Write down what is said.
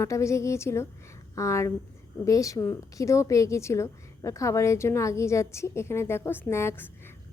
9টা বেজে গিয়েছিল আর বেশ খিদেও পেয়ে গিয়েছিলো। এবার খাবারের জন্য আগিয়ে যাচ্ছি। এখানে দেখো স্ন্যাক্স।